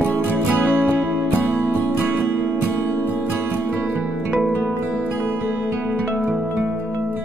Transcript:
(no speech)